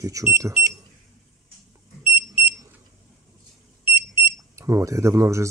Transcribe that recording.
Чути. От, я давно вже.